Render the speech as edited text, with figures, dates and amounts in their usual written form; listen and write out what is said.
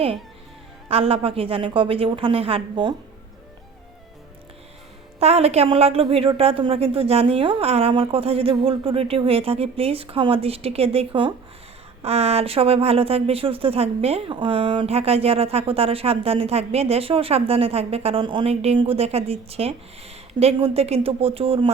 আল্লাহ পাকি জানে কবে যে উঠানে হাঁটবো। তাহলে কেমন লাগলো ভিডিওটা তোমরা কিন্তু জানিও, আর আমার কথা যদি ভুল ত্রুটি হয়ে থাকে প্লিজ ক্ষমা দৃষ্টিকে দেখো। আর সবাই ভালো থাকবে, সুস্থ থাকবে। ঢাকায় যারা থাকো তারা সাবধানে থাকবে, দেশেও সাবধানে থাকবে, কারণ অনেক ডেঙ্গু দেখা দিচ্ছে। ডেঙ্গুতে কিন্তু প্রচুর।